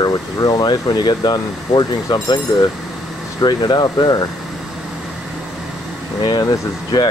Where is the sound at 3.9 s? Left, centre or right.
Left.